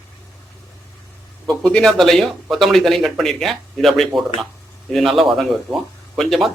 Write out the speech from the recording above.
இப்போ புதினா தலையும் கொத்தமல்லி தலையும் கட் பண்ணியிருக்கேன். இதை அப்படியே போட்டுடலாம். இது நல்லா வதங்க வைப்போம். கொஞ்சமாக.